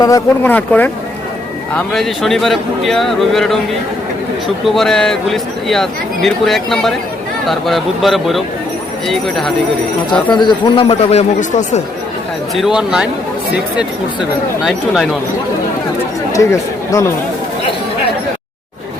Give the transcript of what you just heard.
আপনারা কোন কোন হাট করেন? আমরা এই যে শনিবারে পুটিয়া, রবিবারে ডঙ্গি, শুক্রবারে মিরপুরে 1 নম্বরে, তারপরে বুধবারে ভৈরব, এই কয়টা হাটই করি। আচ্ছা, আপনাদের যে ফোন নাম্বারটা ভাইয়া মুখস্থ আছে? হ্যাঁ, 01968479291। ঠিক আছে, ধন্যবাদ।